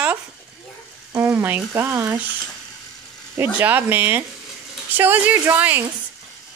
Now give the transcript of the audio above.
Oh my gosh. Good job, man. Show us your drawings.